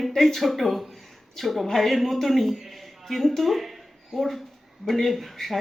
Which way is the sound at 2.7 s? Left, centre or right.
Centre.